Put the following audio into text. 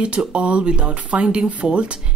To all without finding fault.